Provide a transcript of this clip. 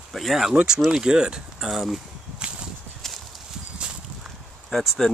But yeah, it looks really good. That's the